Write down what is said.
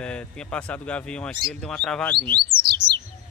Tinha passado o gavião aqui, ele deu uma travadinha.